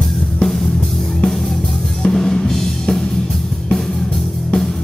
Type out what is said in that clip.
(no speech)